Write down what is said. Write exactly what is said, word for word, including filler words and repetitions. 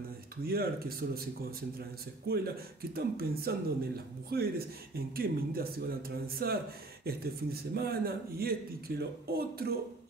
De estudiar, que solo se concentran en su escuela, que están pensando en las mujeres, en qué minda se van a transar este fin de semana, y este y que lo otro.